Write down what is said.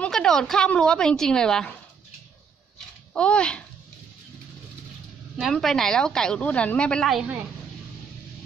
มันกระโดดข้ามรั้วไปจริงๆเลยวะ โอ้ย นั้นมันไปไหนแล้วไก่อุดๆนั่นแม่ไปไล่ให้